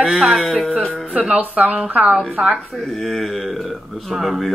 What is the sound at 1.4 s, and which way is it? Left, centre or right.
Speech, right.